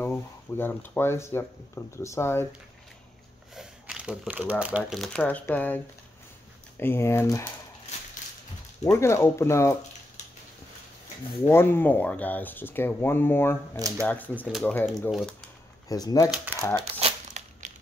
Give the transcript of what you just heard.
We got him twice. Yep, put him to the side. Let's put the wrap back in the trash bag. And we're going to open up one more, guys. Just get one more, and then Daxton's going to go ahead and go with his next packs.